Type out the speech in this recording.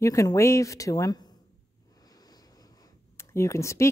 You can wave to him. You can speak.